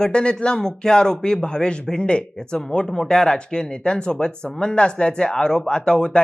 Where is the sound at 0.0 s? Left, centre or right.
Left.